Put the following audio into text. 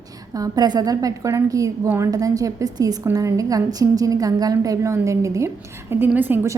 ప్రసాదాలు పెట్టుకోవడానికి బాగుంటుందని చెప్పేసి తీసుకున్నానండి. చిన్న చిన్న గంగాళం టైప్లో ఉందండి ఇది. దీని మీద శంకు.